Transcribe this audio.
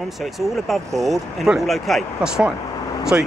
So it's all above board and Brilliant. All okay. That's fine. So.